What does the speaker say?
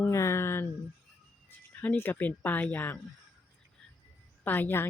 งาน ทางนี้ก็เป็นป่ายาง ป่ายาง